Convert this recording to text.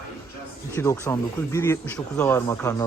2.99, 1.79'a var makarna.